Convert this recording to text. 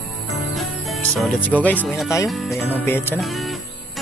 So let's go guys, uwi na tayo. Kaya anong petsa na.